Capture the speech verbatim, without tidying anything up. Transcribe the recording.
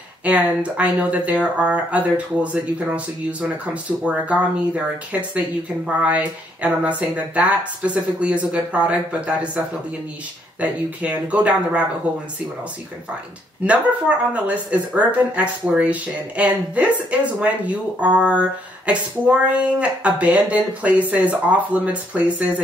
And I know that there are other tools that you can also use when it comes to origami. There are kits that you can buy, and I'm not saying that that specifically is a good product, but that is definitely a niche that you can go down the rabbit hole and see what else you can find. Number four on the list is urban exploration. And this is when you are exploring abandoned places, off-limits places.